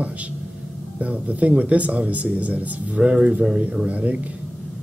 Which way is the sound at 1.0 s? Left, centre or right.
Right.